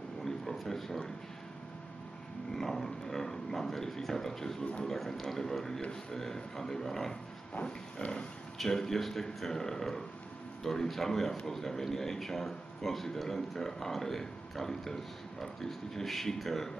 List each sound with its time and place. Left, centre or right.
0.2 s a sound: centre
2.5 s speech: centre
7.6 s pig: left
8.5 s speech: centre